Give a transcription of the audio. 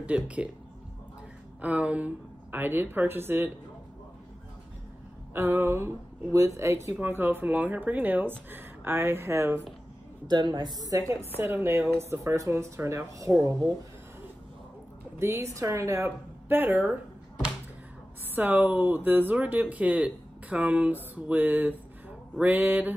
Dip Kit. I did purchase it with a coupon code from Long Hair Pretty Nails. I have done my second set of nails. The first ones turned out horrible. These turned out better. So the Azure Dip Kit comes with red,